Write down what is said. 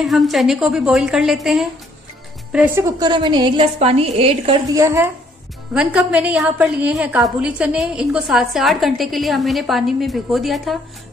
हम चने को भी बॉईल कर लेते हैं। प्रेशर कुकर में मैंने 1 गिलास पानी ऐड कर दिया है। 1 कप मैंने यहाँ पर लिए हैं काबुली चने। इनको 7 से 8 घंटे के लिए मैंने पानी में भिगो दिया था।